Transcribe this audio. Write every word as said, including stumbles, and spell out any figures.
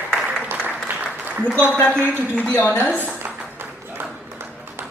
Rupok Dake to do the honors.